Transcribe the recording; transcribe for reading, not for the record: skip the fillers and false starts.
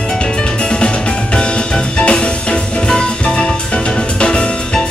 (no speech)